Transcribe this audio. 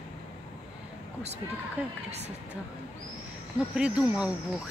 Господи, какая красота. Ну, придумал Бог.